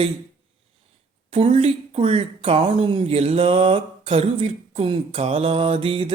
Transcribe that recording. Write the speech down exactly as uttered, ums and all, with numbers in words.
புள்ளிக்குள் காணும் எல்லாக் கருவிற்கும் காலாதீத.